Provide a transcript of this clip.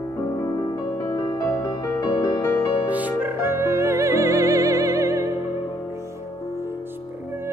Sprich,